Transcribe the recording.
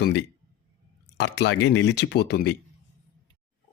అట్లాగే నిలిచిపోతుంది.